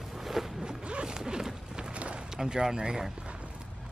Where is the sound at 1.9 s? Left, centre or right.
Right.